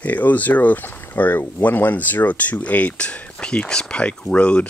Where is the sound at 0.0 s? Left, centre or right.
Left.